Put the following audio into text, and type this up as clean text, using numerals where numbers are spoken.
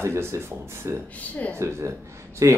这就是讽刺，是不是？所以。